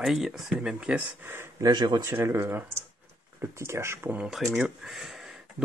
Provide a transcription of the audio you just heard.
Pareil, c'est les mêmes pièces. Là, j'ai retiré le petit cache pour montrer mieux.